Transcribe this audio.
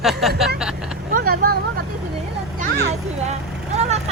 ว่ากันว่ากันตีสินี้ละจ้าใช่ไหมแล้วมา